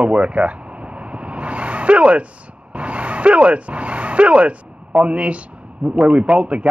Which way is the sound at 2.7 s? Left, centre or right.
Right.